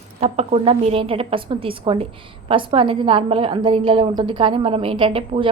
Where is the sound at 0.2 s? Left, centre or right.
Right.